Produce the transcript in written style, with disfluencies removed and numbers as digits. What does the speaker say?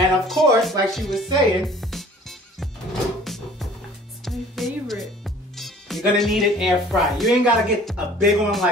And of course, like she was saying, it's my favorite. You're gonna need an air fryer. You ain't gotta get a big one.